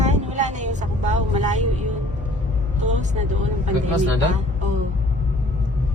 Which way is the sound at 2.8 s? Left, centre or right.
Right.